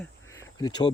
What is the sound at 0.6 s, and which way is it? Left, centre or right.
Speech, centre.